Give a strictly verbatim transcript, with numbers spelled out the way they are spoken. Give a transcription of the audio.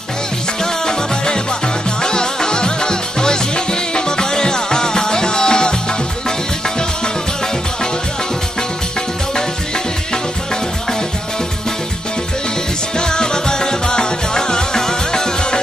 इश्का मबरबादा तो शीरी मबरआदा। इश्का मबरबादा।